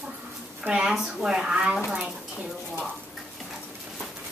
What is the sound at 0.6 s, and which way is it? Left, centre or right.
A woman's voice, centre.